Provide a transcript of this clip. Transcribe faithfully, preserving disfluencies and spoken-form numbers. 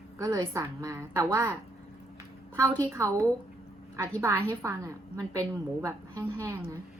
ก็เลยสั่งมา แต่ว่าเท่าที่เขาอธิบายให้ฟังอ่ะ มันเป็นหมูแบบแห้งๆนะ